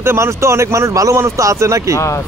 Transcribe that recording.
মানুষ তো অনেক মানুষ, ভালো মানুষ তো আছে নাকি?